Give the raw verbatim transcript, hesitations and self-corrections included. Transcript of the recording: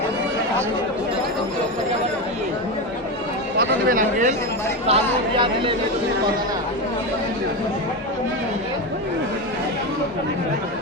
কত দিবেন আঙ্কেল?